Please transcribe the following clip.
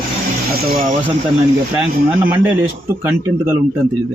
ಅಥವಾ ವಸಂತ ನನಗೆ ಪ್ರ್ಯಾಂಕ್. ನನ್ನ ಮಂಡೆಯಲ್ಲಿ ಎಷ್ಟು ಕಂಟೆಂಟ್ಗಳು ಉಂಟಂತ ಹೇಳಿದರೆ.